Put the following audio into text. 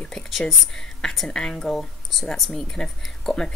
Pictures at an angle. So that's me kind of got my